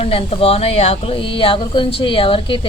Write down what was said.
ఎంత బాగున్నాయి ఈ ఆకులు. ఈ ఆకుల గురించి ఎవరికి.